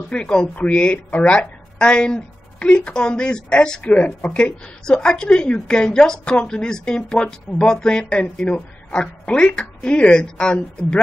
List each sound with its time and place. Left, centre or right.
0.1 s a woman's voice: centre